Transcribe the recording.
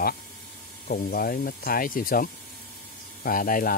Cùng với mít Thái siêu sớm. Và đây là.